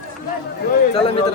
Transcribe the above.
चला मित्र.